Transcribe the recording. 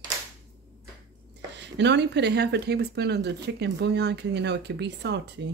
And I only put a half a tablespoon of the chicken bouillon because, you know, it could be salty.